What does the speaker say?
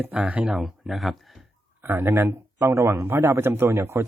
ตตาให้เรานะครับ ดังนั้นต้องระวังเพราะดาวประจำตัวเนี่ยโค